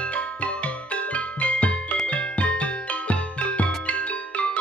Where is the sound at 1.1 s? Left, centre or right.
Left.